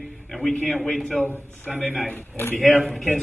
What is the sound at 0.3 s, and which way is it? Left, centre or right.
A man's voice, centre.